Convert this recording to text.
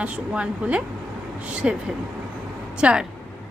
1 হলে 7। 4।